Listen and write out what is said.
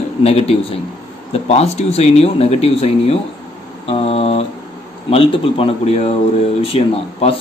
Negative sign. இந்த positive சைனையும் negative சைனையும் multiple பண்ணக்கூடிய ஒரு விஷயம்தான்.